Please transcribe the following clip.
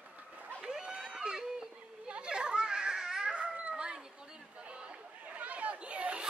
前に来れるかな。